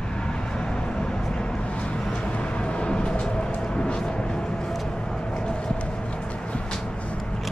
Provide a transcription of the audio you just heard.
(no speech)